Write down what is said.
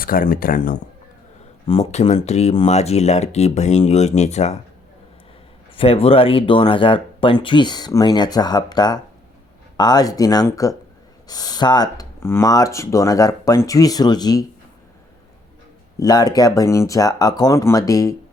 नमस्कार मित्रांनो, मुख्यमंत्री माझी लाडकी बहीण योजनेचा फेब्रुवारी 2025 महिन्याचा हप्ता आज दिनांक 7 मार्च 2025 रोजी लाडक्या बहिणींच्या अकाउंटमध्ये.